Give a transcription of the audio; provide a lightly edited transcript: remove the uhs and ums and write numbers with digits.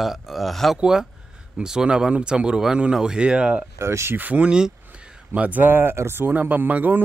Hakwa, msona pvanu mtsamboro pvanu na uheya Shifuni. Madza risona amba manga unu.